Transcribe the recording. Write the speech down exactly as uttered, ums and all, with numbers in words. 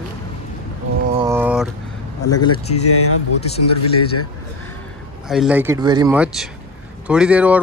और अलग अलग चीज़ें हैं यहाँ। बहुत ही सुंदर विलेज है, I like it very much. थोड़ी देर और।